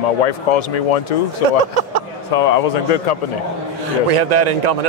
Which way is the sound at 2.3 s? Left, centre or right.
Left.